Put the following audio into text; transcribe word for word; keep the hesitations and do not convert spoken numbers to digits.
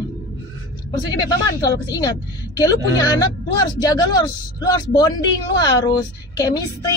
Maksudnya be paman selalu kasih ingat, kayak lu punya Hmm. anak, lu harus jaga, lu harus lu harus bonding, lu harus chemistry.